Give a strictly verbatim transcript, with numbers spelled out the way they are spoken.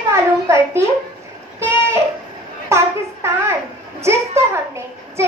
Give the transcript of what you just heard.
मालूम करती कि पाकिस्तान जिसको हमने।